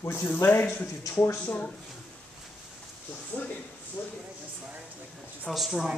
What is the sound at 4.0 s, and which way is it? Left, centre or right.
Speech, left.